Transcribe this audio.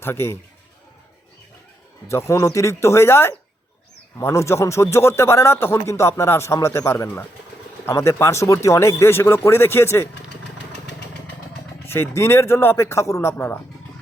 থাকে। যখন অতিরিক্ত হয়ে যায়, মানুষ যখন সহ্য করতে পারে না, তখন কিন্তু আপনারা আর সামলাতে পারবেন না। আমাদের পার্শ্ববর্তী অনেক দেশ এগুলো করে দেখিয়েছে। সেই দিনের জন্য অপেক্ষা করুন আপনারা।